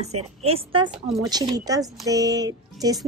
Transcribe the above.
Hacer estas o mochilitas de Disney.